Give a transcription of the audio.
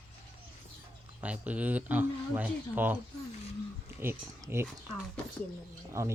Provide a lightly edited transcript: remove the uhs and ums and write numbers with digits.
ไปปื๊ดเอาไว้พอ อีก เอาเขียนเลย เอานี่